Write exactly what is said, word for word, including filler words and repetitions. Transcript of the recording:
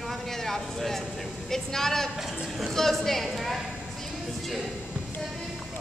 Don't have any other options today. That's okay with me. It's not a close dance, all right? So you can two, step in.